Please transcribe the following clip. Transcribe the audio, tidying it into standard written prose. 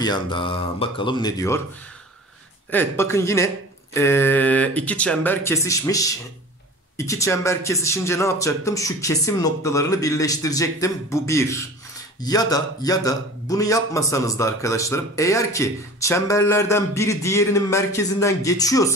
Bir yandan bakalım ne diyor. Evet bakın yine iki çember kesişmiş. İki çember kesişince ne yapacaktım? Şu kesim noktalarını birleştirecektim. Bu bir. Ya da bunu yapmasanız da arkadaşlarım, eğer ki çemberlerden biri diğerinin merkezinden geçiyorsa